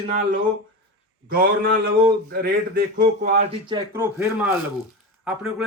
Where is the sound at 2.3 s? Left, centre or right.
Right.